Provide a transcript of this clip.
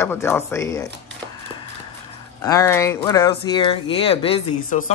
What y'all said. All right, what else here? Yeah, busy. So some